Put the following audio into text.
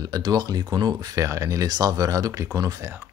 الأذواق اللي يكونوا فيها، يعني les saveurs هذوك اللي يكونوا فيها.